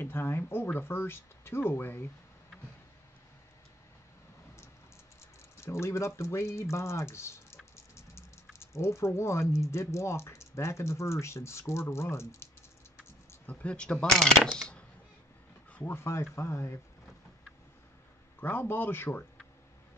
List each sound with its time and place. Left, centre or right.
0.0 s speech: left
5.6 s speech: left
7.7 s music: left
8.5 s speech: left
13.5 s speech: centre
15.7 s speech: left
18.4 s speech: left